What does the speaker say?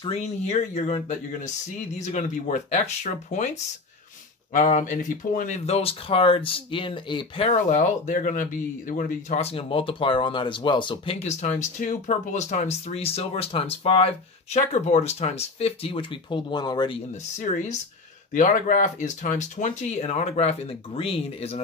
Screen here that you're going to see. These are going to be worth extra points. And if you pull any of those cards in a parallel, they're going to be tossing a multiplier on that as well. So pink is times 2, purple is times 3, silver is times 5, checkerboard is times 50, which we pulled one already in the series. The autograph is times 20, and autograph in the green is an